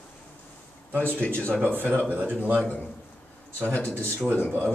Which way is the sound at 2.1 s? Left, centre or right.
Right.